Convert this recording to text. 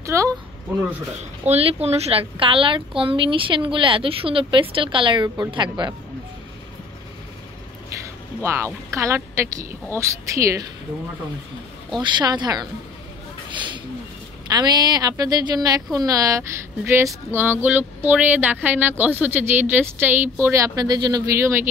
মাত্র 1500 টাকা। অনলি 1500 টাকা। কালার কম্বিনেশনগুলো এত সুন্দর, পেস্টেল কালারের উপর থাকবে। ওয়াও, কালারটা কি অস্থির, অসাধারণ। আমি আপনাদের জন্য এখন ড্রেসগুলো পরে দেখাই না, কজ হচ্ছে যে ড্রেসটাই পরে আপনাদের জন্য ভিডিও মেকিং।